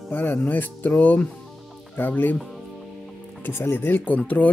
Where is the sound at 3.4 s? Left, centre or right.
Left.